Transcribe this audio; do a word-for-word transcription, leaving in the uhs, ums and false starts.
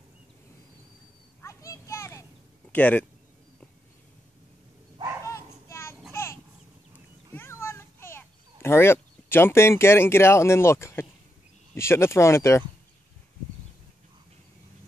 I can't get it. Get it. Thanks, Dad. Thanks. You're the one with pants. Hurry up. Jump in, get it, and get out, and then look. You shouldn't have thrown it there.